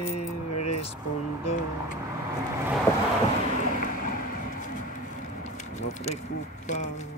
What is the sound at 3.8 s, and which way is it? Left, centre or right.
Vehicle, left.